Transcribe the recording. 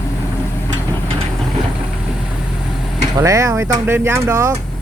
พอแล้วไม่ต้องเดินย้ำดอก